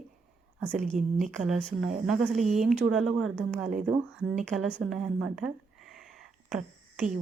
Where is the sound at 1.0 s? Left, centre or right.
Right.